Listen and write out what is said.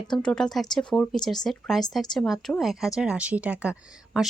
একদম টোটাল থাকছে 4 পিসের সেট, প্রাইস থাকছে মাত্র 1080 টাকা।